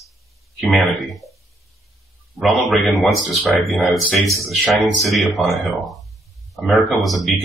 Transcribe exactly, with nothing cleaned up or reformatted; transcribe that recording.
Humanity. Ronald Reagan once described the United States as a shining city upon a hill. America was a beacon.